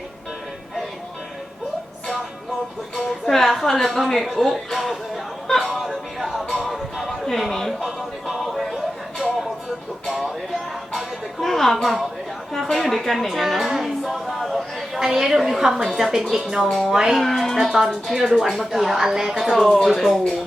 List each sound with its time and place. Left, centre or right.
2.9 s a woman's voice: centre
5.5 s speech: centre
5.8 s music: centre
7.1 s speech: centre
7.8 s music: centre
10.1 s speech: centre
10.9 s a woman's voice: centre
17.2 s a woman's voice: centre
19.5 s a woman's voice: centre